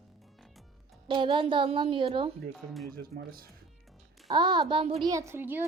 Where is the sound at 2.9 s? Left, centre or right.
Right.